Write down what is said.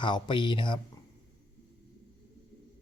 ขาวปีนะครับ